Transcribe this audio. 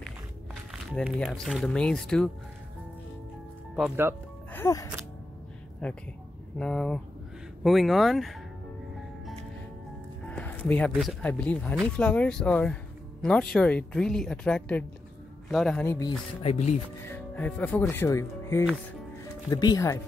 Then we have some of the maize too popped up. Okay, now moving on, we have this, I believe, honey flowers, or not sure. It really attracted a lot of honeybees, I believe. I forgot to show you. Here is the beehive.